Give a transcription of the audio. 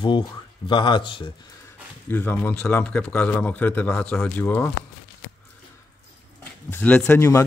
Dwóch wahaczy. Już Wam włączę lampkę, pokażę Wam, o które te wahacze chodziło. W zleceniu